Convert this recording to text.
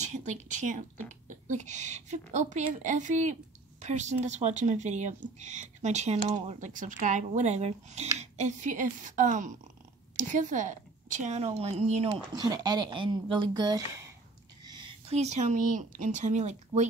Like, if every person that's watching my video, my channel, or like subscribe or whatever, if you have a channel and you know how to edit and really good, please tell me and tell me like what.